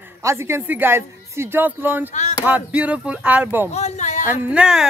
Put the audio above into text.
As you can see, guys, she just launched her beautiful album. And now.